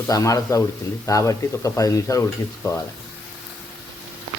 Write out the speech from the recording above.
టమాటా ఉడికింది కాబట్టి ఒక 10 నిమిషాలు ఉడికించుకోవాలి.